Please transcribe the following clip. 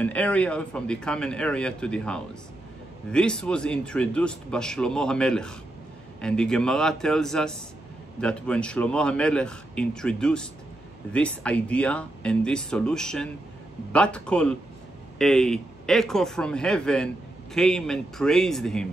Area, from the common area to the house. This was introduced by Shlomo HaMelech. And the Gemara tells us that when Shlomo HaMelech introduced this idea and this solution, Bat Kol, a echo from heaven, came and praised him.